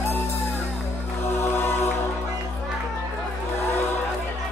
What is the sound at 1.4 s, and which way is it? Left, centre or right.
Music, left.